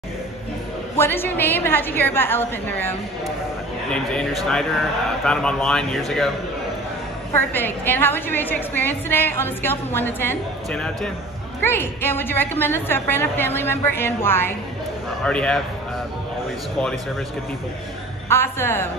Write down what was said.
What is your name and how'd you hear about Elephant in the Room? Name's Andrew Snyder. I found him online years ago. Perfect. And how would you rate your experience today on a scale from 1 to 10? 10 out of 10. Great. And would you recommend this to a friend or family member, and why? I already have. Always quality service, good people. Awesome.